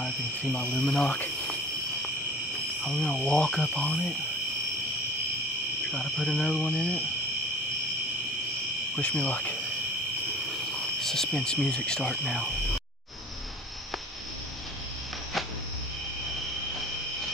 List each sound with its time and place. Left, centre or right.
0.4 s speech: centre
2.8 s cricket: centre
5.9 s cricket: centre
9.0 s speech: centre
11.0 s speech: centre